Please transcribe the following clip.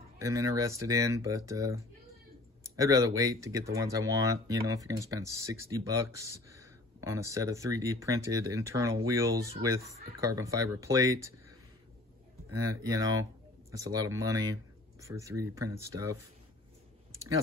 am interested in, but I'd rather wait to get the ones I want. You know, if you're gonna spend 60 bucks on a set of 3D printed internal wheels with a carbon fiber plate, you know, that's a lot of money for 3D printed stuff. Now,